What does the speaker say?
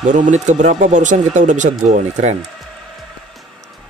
Baru menit keberapa barusan kita udah bisa gol nih, keren.